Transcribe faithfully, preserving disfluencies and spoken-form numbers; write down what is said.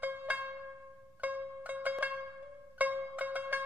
(no speech)